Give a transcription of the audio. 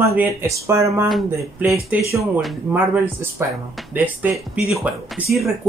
Más bien Spider-Man de PlayStation o el Marvel's Spider-Man de este videojuego. Si recuerdan.